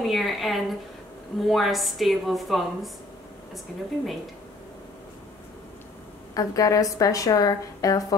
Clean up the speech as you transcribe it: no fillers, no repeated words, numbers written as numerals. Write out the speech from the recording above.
And more stable foams is going to be made. I've got a special air foam.